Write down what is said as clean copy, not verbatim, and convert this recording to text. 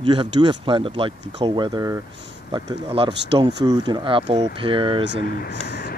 You do have plant that like the cold weather, like a lot of stone fruit, apple, pears, and